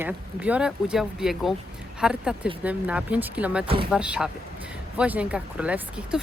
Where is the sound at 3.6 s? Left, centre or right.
Centre.